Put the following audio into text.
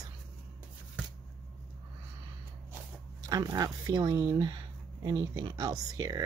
I'm not feeling anything else here.